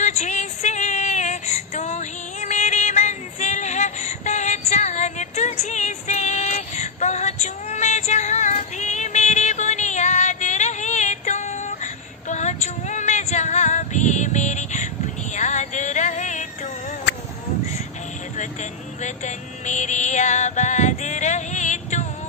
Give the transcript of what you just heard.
तुझी से, तू ही मेरी मंजिल है पहचान तुझी से। पहुँचूं मैं जहाँ भी मेरी बुनियाद रहे तू, पहुँचूं मैं जहाँ भी मेरी बुनियाद रहे तू। ऐ वतन वतन मेरी आबाद रहे तू।